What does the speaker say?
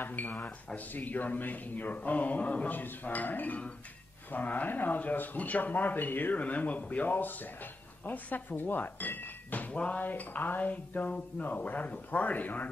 Not. I see you're making your own, which is fine. Fine. I'll just hooch up Martha here, and then we'll be all set. All set for what? Why, I don't know. We're having a party, aren't